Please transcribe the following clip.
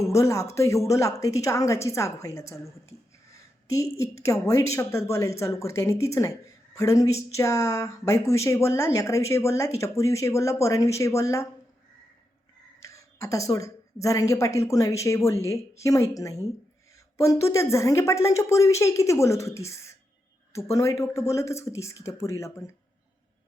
एवढं लागतं, एवढं लागतंय, तिच्या अंगाचीच आग व्हायला चालू होती. ती इतक्या वाईट शब्दात बोलायला चालू करते. आणि तीच नाही, फडणवीसच्या बायकोविषयी बोलला, लेकराविषयी बोलला, तिच्या पुरीविषयी बोलला, पोरांविषयी बोलला. आता सोड, जरांगे पाटील कुणाविषयी बोलले हे माहीत नाही, पण तू त्या जरांगे पाटलांच्या पोरीविषयी किती बोलत होतीस? तू पण वाईट वक्त बोलतच होतीस की त्या पुरीला पण.